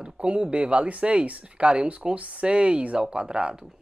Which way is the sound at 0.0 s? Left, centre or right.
Right.